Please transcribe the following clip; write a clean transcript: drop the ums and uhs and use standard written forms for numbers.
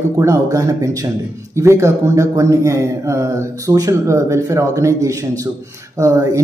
కూడా అవగాహన పెంచండి. ఇవే కాకుండా కొన్ని social welfare organisations.